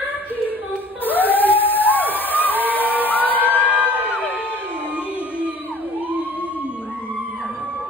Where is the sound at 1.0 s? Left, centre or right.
Left.